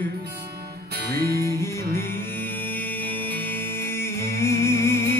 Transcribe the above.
Release.